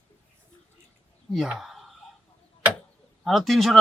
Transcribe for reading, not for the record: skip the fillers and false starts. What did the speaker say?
ইয়া, আরো 300।